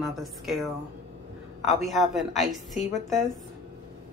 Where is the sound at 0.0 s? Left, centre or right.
Centre.